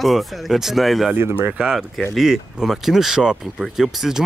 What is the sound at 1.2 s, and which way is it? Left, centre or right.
Speech, right.